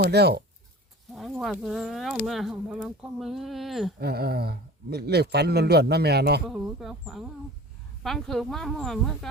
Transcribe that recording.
วดแล้ว หลายงวดแล้วแม่ของมันก็มี เออๆเลขฝันล้วนๆเนาะแม่เนาะ เออมันก็ฝัง ฝังถือมาเมื่อ